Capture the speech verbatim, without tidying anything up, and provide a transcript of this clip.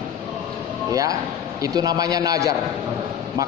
Ya, itu namanya nazar.